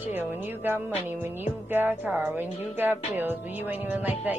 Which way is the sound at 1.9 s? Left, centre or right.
Right.